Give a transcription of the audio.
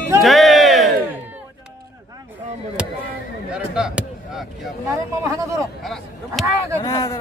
जय।